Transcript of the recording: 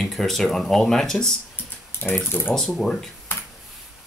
Cursor on all matches, and it will also work.